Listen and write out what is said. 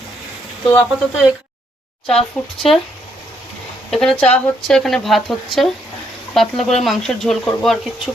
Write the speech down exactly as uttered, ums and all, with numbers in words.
তো আপাতত এখানে চা ফুটছে, এখানে চা হচ্ছে, এখানে ভাত হচ্ছে। পাতলা করে মাংসের ঝোল করবো, আর কিচ্ছু।